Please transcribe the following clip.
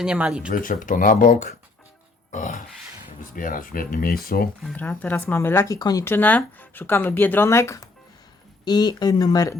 Nie ma liczb. Wyczep to na bok. Zbierać w jednym miejscu. Dobra, teraz mamy Lucky Koniczynę. Szukamy Biedronek i numer